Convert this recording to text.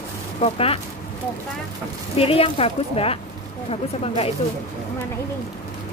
Poka. Poka. Pilih yang bagus, Mbak. Bagus apa enggak itu? Mana ini?